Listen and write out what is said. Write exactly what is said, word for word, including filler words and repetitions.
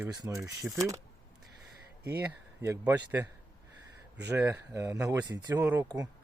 Весною щепив. І, як бачите, вже на осінь цього року.